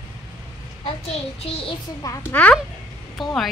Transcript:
Okay, 3 is enough, Mom. 4.